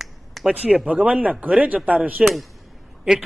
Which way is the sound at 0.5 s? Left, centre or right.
Right.